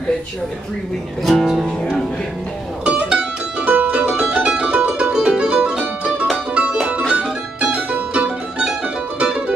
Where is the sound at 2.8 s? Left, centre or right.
Centre.